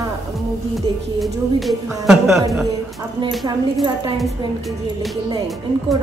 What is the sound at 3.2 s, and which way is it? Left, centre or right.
Speech, centre.